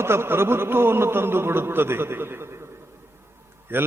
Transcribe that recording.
ಪ್ರಭುತ್ವವನ್ನು ತಂದುಕೊಡುತ್ತದೆ.